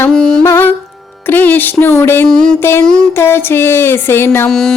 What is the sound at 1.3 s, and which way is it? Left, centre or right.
Music, left.